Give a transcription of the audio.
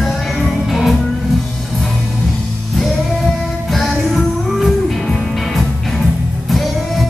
Горюй, не горюй.